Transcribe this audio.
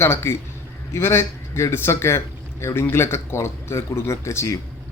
കണക്ക് ഇവരെ ഗഡ്സൊക്കെ എവിടെയെങ്കിലുമൊക്കെ കുളത്ത് കുടുങ്ങൊക്കെ ചെയ്യും.